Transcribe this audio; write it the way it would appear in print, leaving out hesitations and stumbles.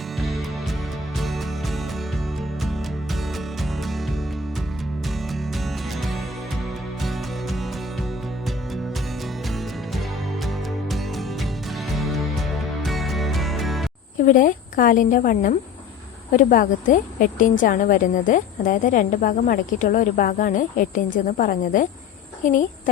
ഇവിടെ കാലിന്റെ വണ്ണം ഒരു ഭാഗത്ത് 8 ഇഞ്ചാണ് വരുന്നത്. അതായത് രണ്ട് ഭാഗം മടക്കിയിട്ടുള്ള ഒരു ഭാഗമാണ് 8 ഇഞ്ച് എന്ന് പറഞ്ഞത്. ഇനി